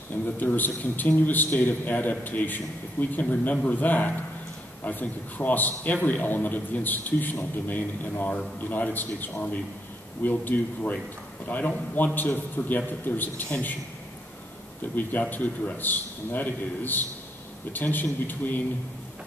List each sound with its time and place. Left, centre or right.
0.2 s a man's voice: left
15.0 s a man's voice: left